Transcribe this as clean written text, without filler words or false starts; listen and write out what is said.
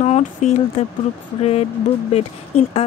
Not feel the red bed in a.